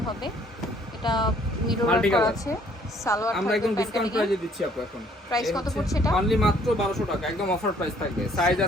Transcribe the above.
হবে। এটা মিরর করা আছে, সালোয়ার। আমরা একদম ডিসকাউন্ট প্রাইসে দিচ্ছি আপু এখন। প্রাইস কত পড়ছে এটা? অনলি মাত্র 1200 টাকা, একদম অফার প্রাইস থাকবে। সাইজ।